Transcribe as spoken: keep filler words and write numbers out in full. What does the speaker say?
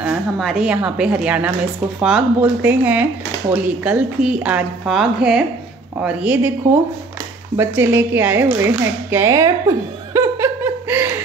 हमारे यहाँ पे हरियाणा में इसको फाग बोलते हैं। होली कल थी, आज फाग है। और ये देखो बच्चे लेके आए हुए हैं कैप।